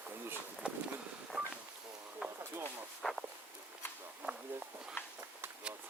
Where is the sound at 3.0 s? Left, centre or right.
Centre.